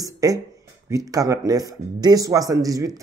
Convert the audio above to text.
1 849 278.